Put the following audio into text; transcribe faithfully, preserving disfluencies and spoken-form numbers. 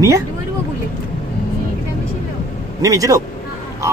Ni ya? Dua-dua boleh. Sini kedai mi celup. Ni mi celup?